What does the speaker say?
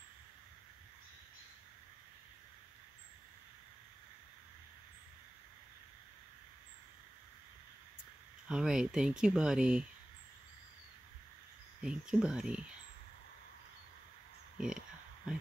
All right. Thank you, buddy. Thank you, buddy. Yeah, I